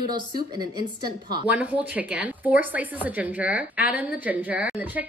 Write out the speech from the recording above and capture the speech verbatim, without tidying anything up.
Noodle soup in an Instant Pot. One whole chicken, four slices of ginger, add in the ginger and the chicken.